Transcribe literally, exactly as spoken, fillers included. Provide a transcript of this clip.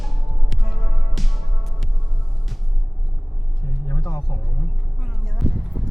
โอเคยังไม่ต้องเอาของลงมั้ง อืมเดี๋ยว